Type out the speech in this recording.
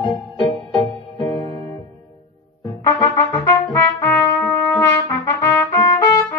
(no speech)